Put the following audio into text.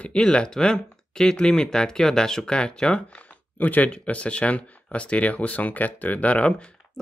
Illetve két limitált kiadású kártya, úgyhogy összesen azt írja 22 darab.